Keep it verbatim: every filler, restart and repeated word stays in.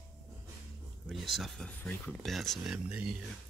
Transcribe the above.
When you suffer frequent bouts of amnesia.